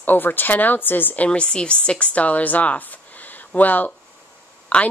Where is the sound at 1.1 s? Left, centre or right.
Left.